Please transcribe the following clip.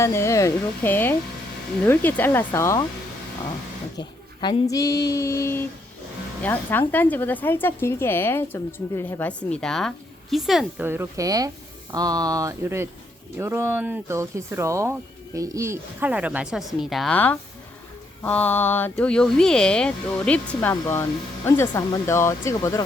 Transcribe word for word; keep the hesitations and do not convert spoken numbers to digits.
을 이렇게 넓게 잘라서 어, 이렇게 단지 장단지보다 살짝 길게 좀 준비를 해봤습니다. 깃은 또 이렇게 어, 요런, 요런 또 깃으로 이 컬러를 맞췄습니다. 어, 또 요 위에 또 랩치마 한번 얹어서 한번 더 찍어 보도록.